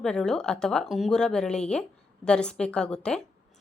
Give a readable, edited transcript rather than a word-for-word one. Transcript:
ಬೆರಳು ಅಥವಾ ಉಂಗುರ ಬೆರಳಿಗೆ ಧರಿಸಬೇಕಾಗುತ್ತೆ.